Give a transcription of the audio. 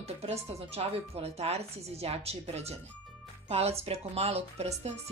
Prsta označavaju poletarce, izviđače i brđane. Palac preko malog prsta.